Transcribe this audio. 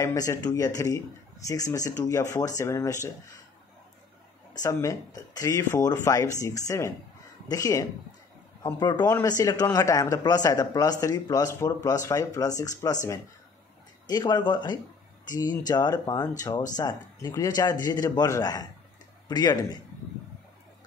में से 2 या 3, 6 में से 2 या 4, 7 में से सब में 3 4 5 6 7। देखिए हम प्रोटॉन में से इलेक्ट्रॉन घटाए मतलब प्लस आया था, +3 +4 +5 +6 +7। एक बार अरे 3 4 5 6 7, न्यूक्लियर चार्ज धीरे धीरे बढ़ रहा है पीरियड में।